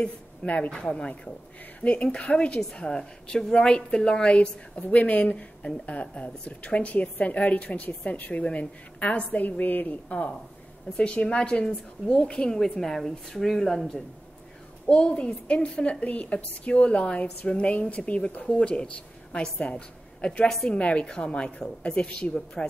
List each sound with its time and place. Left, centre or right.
0.0 s a woman's voice: left
11.0 s a woman's voice: centre
14.9 s a woman's voice: left